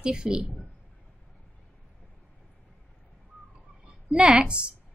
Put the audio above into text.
Next,